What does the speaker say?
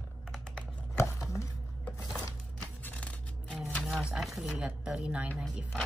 And now it's actually at $39.95.